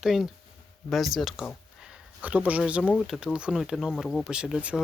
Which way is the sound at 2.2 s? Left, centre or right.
Centre.